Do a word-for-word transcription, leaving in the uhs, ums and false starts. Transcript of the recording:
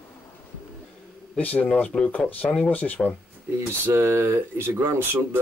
This is a nice blue cock, Sonny. What's this one? He's, uh, he's a grandson to